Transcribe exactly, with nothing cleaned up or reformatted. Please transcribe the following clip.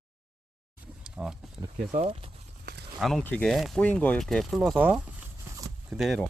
어, 이렇게 해서 안 엉키게 꼬인 거 이렇게 풀러서 그대로.